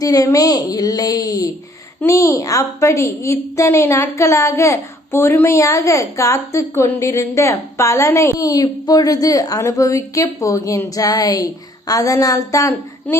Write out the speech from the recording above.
மாத்திரமே இல்லை. நீ அப்படி இத்தனை நாட்களாக பொறுமையாக காத்து கொண்டிருந்த பலனை நீ இப்பொழுது அனுபவிக்கப் போகின்றாய். அதனால்தான் நீ